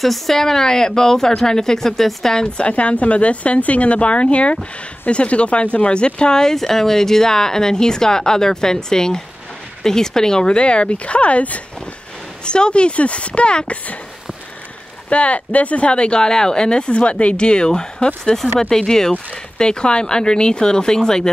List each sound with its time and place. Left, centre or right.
0.0 s speech: centre
2.3 s a woman's voice: left
12.4 s speech: left
15.0 s speech: left; by 21.3 s centre